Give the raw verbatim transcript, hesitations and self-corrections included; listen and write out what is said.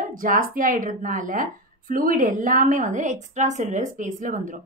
ஜாஸ்தி ஆகிடுறதுனால ஃப்ளூயிட் எல்லாமே வந்து எக்ஸ்ட்ரா செல்லுலர் ஸ்பேஸில் வந்துடும்.